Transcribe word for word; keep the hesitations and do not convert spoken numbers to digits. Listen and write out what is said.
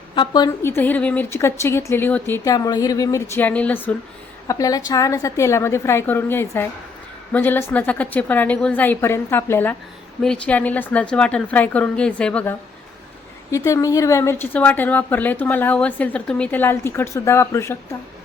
आपण इथं हिरवी मिरची कच्ची घेतलेली होती, त्यामुळे हिरवी मिरची आणि लसूण आपल्याला छान असा तेलामध्ये फ्राय करून घ्यायचा आहे. म्हणजे लसणाचा कच्चेपणा निघून जाईपर्यंत आपल्याला मिरची आणि लसणाचं वाटण फ्राय करून घ्यायचं आहे. बघा, इथे मी हिरव्या मिरचीचं वाटण वापरलं आहे. तुम्हाला हवं असेल तर तुम्ही इथे लाल तिखटसुद्धा वापरू शकता.